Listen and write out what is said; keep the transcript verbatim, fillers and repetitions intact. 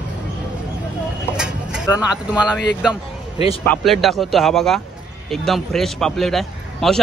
मित्रांनो, आता तुम्हाला मी एकदम फ्रेश पापलेट दाखवतो. हा बघा, एकदम फ्रेश पापलेट आहे. मावशी.